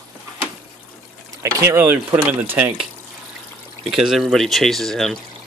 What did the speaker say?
I can't really put him in the tank because everybody chases him.